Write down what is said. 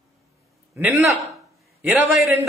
నిన్న 22